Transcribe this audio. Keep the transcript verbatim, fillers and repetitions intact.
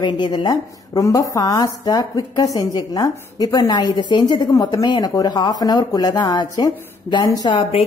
வேண்டியதில்லை. ரொம்ப ஃபாஸ்டா குவிக்கா செஞ்சுக்கலாம். இப்போ நான் இதை செஞ்சதுக்கு மொத்தமே எனக்கு ஒரு ஹாஃப் அன் ஹவர்க்குள்ளதான் ஆச்சு. லஞ்சா பிரேக்.